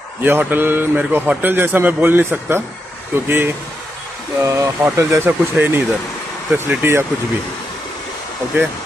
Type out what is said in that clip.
ये होटल मेरे को होटल जैसा मैं बोल नहीं सकता क्योंकि होटल जैसा कुछ है ही नहीं इधर, फैसिलिटी या कुछ भी। ओके।